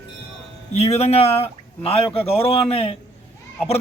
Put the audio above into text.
ఈ విధంగా నా యొక్క గౌరవాన్ని.